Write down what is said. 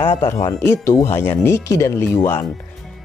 Taruhan itu hanya Niki dan Liwan.